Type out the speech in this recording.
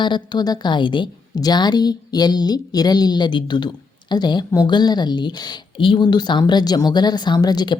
ಪರತ್ವದ ಕಾಯ್ದೆ ಜಾರಿಯಲ್ಲಿ ಇರಲಿಲ್ಲದಿದ್ದುದು. ಅಂದರೆ ಮೊಘಲರಲ್ಲಿ ಈ ಒಂದು ಸಾಮ್ರಾಜ್ಯ, ಮೊಘಲರ ಸಾಮ್ರಾಜ್ಯಕ್ಕೆ.